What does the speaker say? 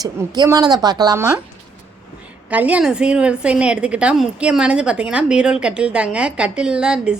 முக்கியமானதை பார்க்கலாமா? கல்யாண சீர்வரிசைன்னு எடுத்துக்கிட்டால் முக்கியமானது பார்த்திங்கன்னா பீரோல் கட்டில் தாங்க. கட்டில்லாம்.